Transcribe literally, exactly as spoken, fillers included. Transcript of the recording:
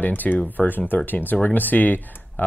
Into version thirteen. So we're gonna see